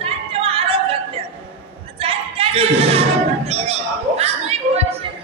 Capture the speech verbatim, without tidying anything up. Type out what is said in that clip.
जायत तेव्हा आरोप घातल्यात, जायत त्या टायमार आरोप घातल्यात. आमी पयशे.